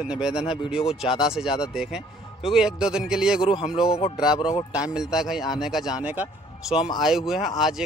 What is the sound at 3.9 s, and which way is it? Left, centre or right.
Speech, left.